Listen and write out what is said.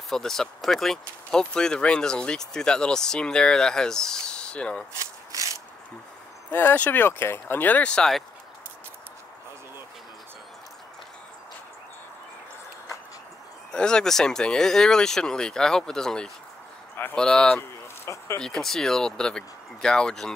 Fill this up quickly. Hopefully the rain doesn't leak through that little seam there that has, you know, yeah, that should be okay. On the other side, How's it look on the other side? It's like the same thing. It really shouldn't leak. I hope it doesn't leak. I hope so too, yo. You can see a little bit of a gouge in